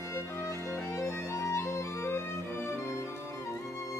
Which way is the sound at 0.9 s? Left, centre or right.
Left.